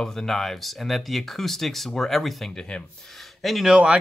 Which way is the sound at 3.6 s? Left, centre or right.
Centre.